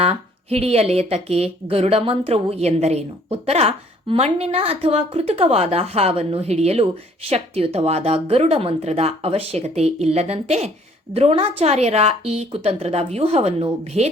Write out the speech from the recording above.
ಹಿಡಿಯಲೇತಕೆ ಗರುಡ ಮಂತ್ರವು ಎಂದರೇನು? ಉತ್ತರ: ಮಣ್ಣಿನ ಅಥವಾ ಕೃತಕವಾದ ಹಾವನ್ನು ಹಿಡಿಯಲು ಶಕ್ತಿಯುತವಾದ ಗರುಡ ಮಂತ್ರದ ಅವಶ್ಯಕತೆ ಇಲ್ಲದಂತೆ ದ್ರೋಣಾಚಾರ್ಯರ ಈ ಕುತಂತ್ರದ ವ್ಯೂಹವನ್ನು.